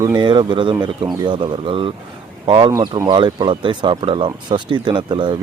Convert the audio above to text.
நேர விரதம் இருக்க முடியாதவர்கள் பால் மற்றும் வாழைப்பழத்தை சாப்பிடலாம். சஷ்டி தினத்தில்.